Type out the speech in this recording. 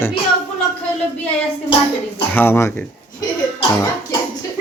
বিয়ে উপলক্ষে হলো বিয়ে আজকে মার্কেটিং। হ্যাঁ, মার্কেট, হ্যাঁ।